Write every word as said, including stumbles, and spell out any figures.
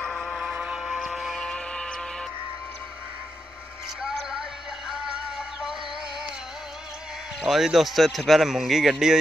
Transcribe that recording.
और जी दोस्तों, इत्थे पहले मुंगी गड्डी।